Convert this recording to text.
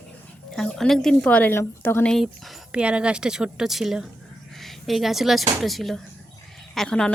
অনেক দিন পর এলাম, তখন এই পেয়ারা গাছটা ছোট্ট ছিল, এই গাছগুলো ছোট্ট ছিল, এখন অনেক।